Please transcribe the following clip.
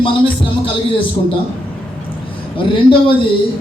మనమే శ్రమ కలిగి చేసుకుంటాం. రెండవది,